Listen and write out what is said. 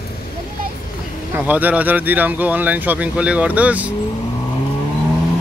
हजार हजार दिरामको online shopping कसले गर्दोस्।